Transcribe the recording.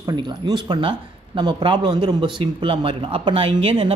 பண்ணிக்கலாம். யூஸ் பண்ணால் நம்ம ப்ராப்ளம் வந்து ரொம்ப சிம்பிளாக மாறிடும். அப்போ நான் இங்கேருந்து என்ன